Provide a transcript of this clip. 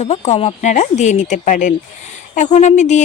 বা কম আপনারা দিয়ে নিতে পারেন। এখন আমি দিয়ে